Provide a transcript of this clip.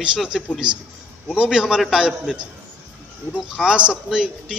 Commissioner थे police के, उन्होंने भी हमारे टाइप में थे। उन्होंने खास अपने टीम।